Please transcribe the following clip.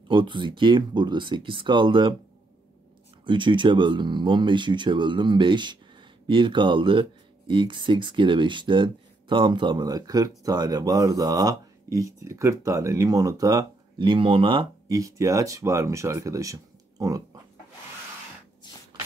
32. Burada 8 kaldı. 3'ü 3'e böldüm. 15'i 3'e böldüm. 5. 1 kaldı. X 8 kere 5'ten tam tamına 40 tane bardağa, 40 tane limona ihtiyaç varmış arkadaşım. Unutma.